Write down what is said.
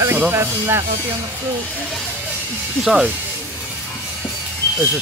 Any further than that, I'll be on the floor. So, there's a